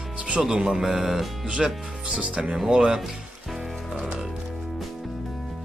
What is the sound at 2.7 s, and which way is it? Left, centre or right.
Speech, centre.